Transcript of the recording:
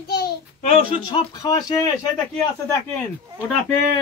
ওই ওষুধ সব খাওয়া শেষ। এটা কি আছে দেখেন, ওটা।